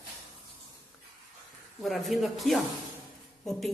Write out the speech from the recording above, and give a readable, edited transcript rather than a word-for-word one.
Agora, vindo aqui, ó, vou